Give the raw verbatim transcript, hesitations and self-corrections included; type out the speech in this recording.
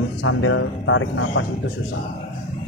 Sambil tarik napas itu susah.